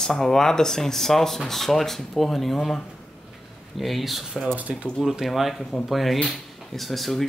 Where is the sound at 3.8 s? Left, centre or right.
Centre.